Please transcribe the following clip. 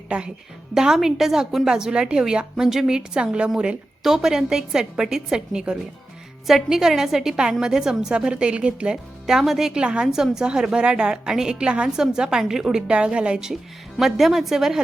आहे. 10 मिनटं झाकून बाजूला ठेवूया, म्हणजे मीठ चांगलं मुरेल. तोपर्यंत एक चटपटीत चटणी करूया. चटणी करण्यासाठी पॅनमध्ये चमचाभर तेल घेतलंय. त्यामध्ये एक लहान चमचा हरभरा डाळ आणि एक लहान चमचा पांढरी उडीद डाळ घालायची. मध्यम आचेवर.